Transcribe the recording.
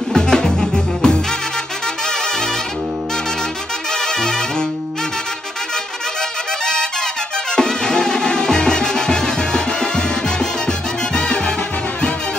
(no speech)